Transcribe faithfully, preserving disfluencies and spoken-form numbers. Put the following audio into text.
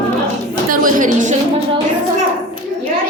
Второй горішек, пожалуйста.